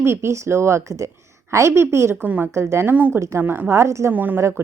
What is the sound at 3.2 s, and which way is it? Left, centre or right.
Speech, right.